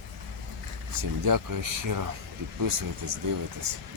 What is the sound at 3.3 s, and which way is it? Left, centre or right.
Speech, right.